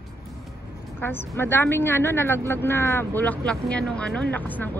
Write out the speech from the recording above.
Madaming ano, nalaglag na bulaklak niya nung ano, lakas ng